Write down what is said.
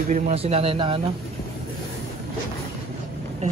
Bibili muna si nanay ng ano.